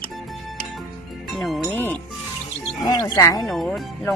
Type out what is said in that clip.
หนูนี่ แม่อุตส่าห์ให้หนูลง